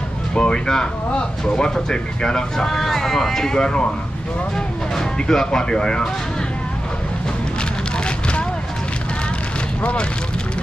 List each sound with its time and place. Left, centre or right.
0.3 s speech: centre
4.9 s speech: centre